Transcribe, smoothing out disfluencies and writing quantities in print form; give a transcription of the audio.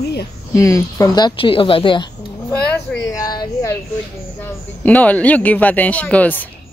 From that tree over there. For us, we are here recording some video. No, you give her, then she goes.